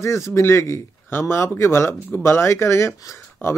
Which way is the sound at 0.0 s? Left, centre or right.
Left.